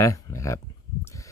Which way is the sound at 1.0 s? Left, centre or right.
Centre.